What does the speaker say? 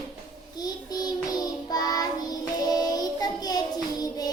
किती मी पाहिले इतकेची.